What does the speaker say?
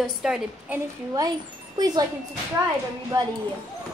Started. And if you like, please like and subscribe, everybody.